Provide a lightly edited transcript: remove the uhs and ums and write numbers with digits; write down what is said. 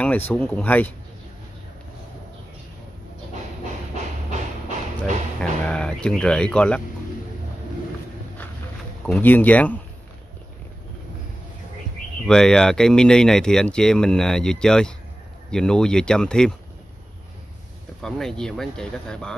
Này xuống cũng hay. Đấy, hàng chân rễ co lắc cũng duyên dáng. Về cây mini này thì anh chị em mình vừa chơi vừa nuôi vừa chăm thêm. Thực phẩm này gì mấy anh chị có thể bỏ.